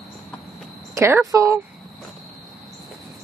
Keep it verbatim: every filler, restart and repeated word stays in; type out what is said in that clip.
Careful.